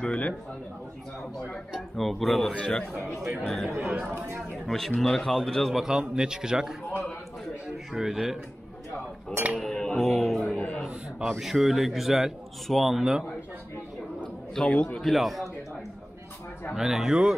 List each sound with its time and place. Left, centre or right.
0.0 s speech: centre
1.5 s a man's voice: centre
7.9 s a man's voice: centre
9.6 s music: centre
10.0 s music: centre
10.3 s a sound: centre
11.2 s a man's voice: centre
14.5 s a man's voice: centre
15.0 s a man's voice: centre
16.7 s a man's voice: centre